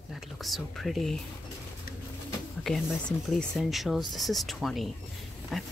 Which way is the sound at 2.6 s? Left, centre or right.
Centre.